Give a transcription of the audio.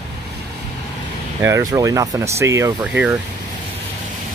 Yeah, there's really nothing to see over here.